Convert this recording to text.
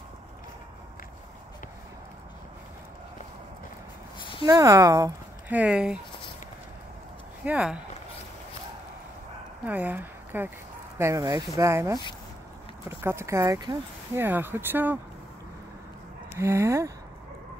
Nou, hey. Ja. Nou ja, kijk. Ik neem hem even bij me. Voor de katten kijken. Ja, goed zo. Hè?